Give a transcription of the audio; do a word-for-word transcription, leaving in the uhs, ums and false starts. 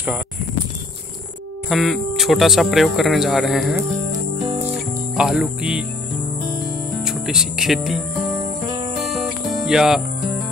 नमस्कार, हम छोटा सा प्रयोग करने जा रहे हैं आलू की छोटी सी खेती या।